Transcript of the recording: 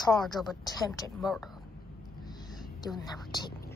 Charge of attempted murder. You'll never take me.